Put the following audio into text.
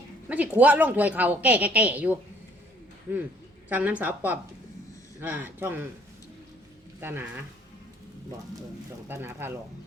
มันสิขัวลงถ้วยเขาแก่แก่แก่อยู่ สั่งน้ำสาวปอบ ช่อง ตาหนา บอกเออช่องตาหนาพาหลอก